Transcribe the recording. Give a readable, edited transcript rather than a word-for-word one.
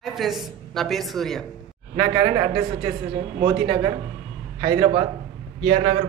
Hi friends, నా పేరు సూర్య. నా కరెంట్ అడ్రస్ వచ్చేసి మోతీనగర్, హైదరాబాద్, పిఆర్ నగర్.